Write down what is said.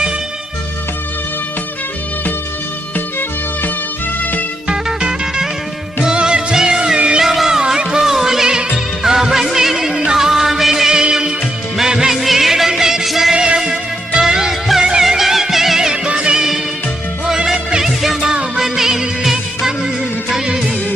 മൂർച്ചയുള്ള വാൾ പോലെ അവൻ നിന്നാവിനെയും മെനഞ്ഞിടും നിശ്ചയം. കൽപ്പനകൾ കേൾക്കുകയും ഒളിപ്പിക്കും അവൻ നിന്നെ തൻ കയ്യിൽ.